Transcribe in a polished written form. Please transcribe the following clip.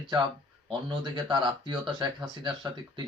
চাপ, অন্যদিকে তার আত্মীয়তা শেখ হাসিনার সাথে। তিনি।